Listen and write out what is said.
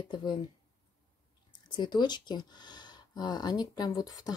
Фиолетовые цветочки, они прям вот в